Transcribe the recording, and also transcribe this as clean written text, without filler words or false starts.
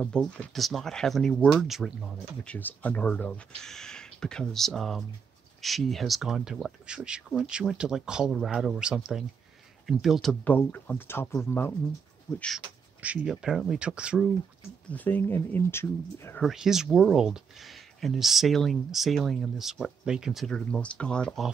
A boat that does not have any words written on it, which is unheard of, because she has gone to what? She went to like Colorado or something and built a boat on the top of a mountain, which she apparently took through the thing and into his world, and is sailing in this, what they consider the most god-awful.